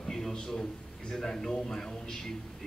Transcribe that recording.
So he said, I know my own sheep.